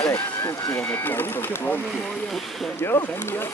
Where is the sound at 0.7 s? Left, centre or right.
Left.